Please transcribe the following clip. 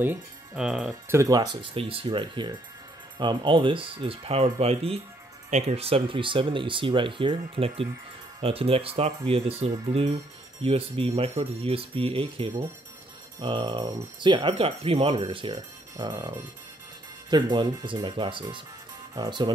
To the glasses that you see right here. All this is powered by the Anker 737 that you see right here, connected to the NexDock via this little blue USB micro to USB-A cable. So yeah, I've got three monitors here. Third one is in my glasses. So my